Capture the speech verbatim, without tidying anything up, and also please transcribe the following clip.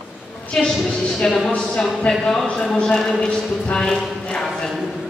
Cieszmy się świadomością tego, że możemy być tutaj razem.